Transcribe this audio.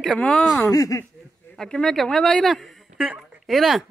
Quemó. Aquí me quemó, mira. Mira.